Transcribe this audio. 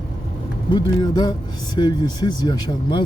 Bu dünyada sevgisiz yaşanmaz.